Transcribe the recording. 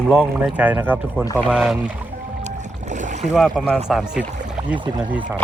ล่องไม่ไกลนะครับ ทุกคนประมาณ คิดว่าประมาณ 30 20 นาที